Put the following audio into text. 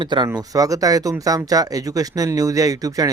मित्रांनो, स्वागत आहे तुमचं आमच्या एज्युकेशनल न्यूज या यूट्यूब चॅनल.